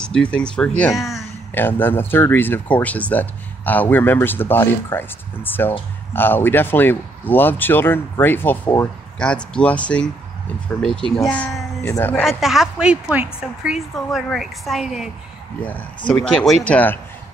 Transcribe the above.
Do things for Him. Yeah. And then the third reason, of course, is that we're members of the body of Christ. And so we definitely love children, grateful for God's blessing and for making us in that way. We're at the halfway point, so praise the Lord, we're excited. Yeah. So we can't wait to